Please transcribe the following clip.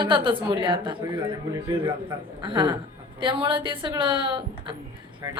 घालतातच मुली आता. सगळी झाले, मुली ड्रेस घालतात. हा, त्यामुळं ते सगळं. साडी.